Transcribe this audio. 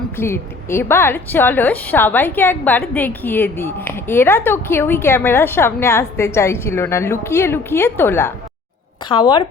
Complete. এবার চলো সবাইকে একবার দেখিয়ে দিই। এরা তো কেউই ক্যামেরার সামনে আসতে চাইছিল না, লুকিয়ে লুকিয়ে তোলা। খাওয়ার।